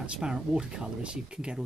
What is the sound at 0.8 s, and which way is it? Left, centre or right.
Speech, right.